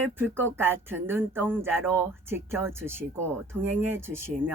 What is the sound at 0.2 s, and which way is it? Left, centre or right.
Speech, centre.